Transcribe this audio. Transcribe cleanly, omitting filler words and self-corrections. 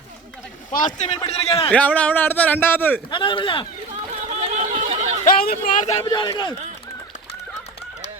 First മീൻ പിടിച്ചിരിക്കുകയാണ്. അവിടെ അവിടെ അടുത്ത രണ്ടാമത്. ഒന്ന് പ്രോത്സാഹിപ്പിച്ചോ നിങ്ങൾ.